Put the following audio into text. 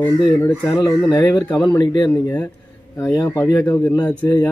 வந்து என்னோடய சேனலை வந்து நிறைய பேர் கமெண்ட் பண்ணிக்கிட்டே இருந்தீங்க, ஏன் பவி அக்காவுக்கு என்னாச்சு, ஏன்